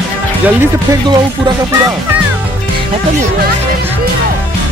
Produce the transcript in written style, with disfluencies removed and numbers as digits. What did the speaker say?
जल्दी से फेंक दो बाबू, पूरा का पूरा खत्म हो गया।